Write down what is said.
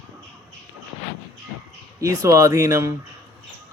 ഈ സ്വാധീനം.